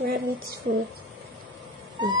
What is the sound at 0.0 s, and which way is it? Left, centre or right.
Speech, right.